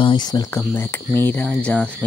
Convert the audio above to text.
Guys, welcome back. Meera Jasmine.